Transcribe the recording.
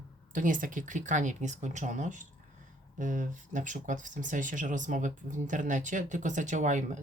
To nie jest takie klikanie w nieskończoność, na przykład w tym sensie, że rozmowy w internecie, tylko zadziałajmy.